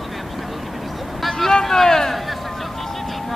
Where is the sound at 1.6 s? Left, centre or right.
Centre.